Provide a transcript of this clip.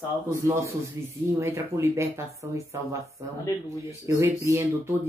Os nossos vizinhos, entra com libertação e salvação. Aleluia, Jesus. Eu repreendo todo